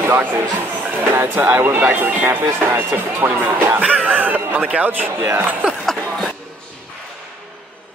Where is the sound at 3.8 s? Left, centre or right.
Right.